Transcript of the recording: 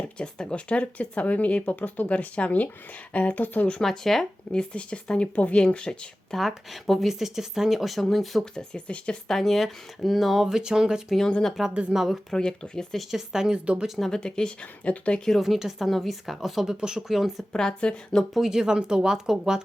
Z tego, czerpcie całymi jej po prostu garściami. To, co już macie, jesteście w stanie powiększyć, tak? Bo jesteście w stanie osiągnąć sukces, jesteście w stanie no, wyciągać pieniądze naprawdę z małych projektów, jesteście w stanie zdobyć nawet jakieś tutaj kierownicze stanowiska, osoby poszukujące pracy, no pójdzie Wam to łatwo, gładko.